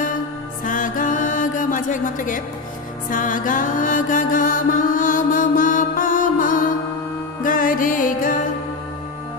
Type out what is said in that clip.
সা গা গা, মাঝে একমাত্র গ্যাপ, সা গা গা গা মা মা মা পা মা গা রে গা।